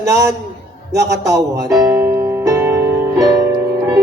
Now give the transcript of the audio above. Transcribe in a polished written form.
Tanan nga katawhan.